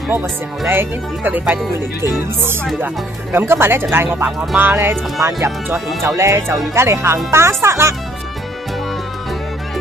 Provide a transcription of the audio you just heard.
波嘅時候咧，幾乎一個禮拜都會嚟幾次噶。咁今日咧就帶我爸我媽咧，尋晚飲咗喜酒咧，就而家嚟行巴剎啦。